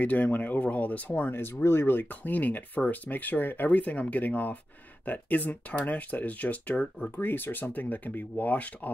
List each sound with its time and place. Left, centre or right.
0.0 s speech: left
1.3 s speech: left
7.2 s speech: left